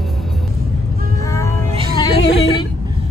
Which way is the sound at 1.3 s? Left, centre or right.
Centre.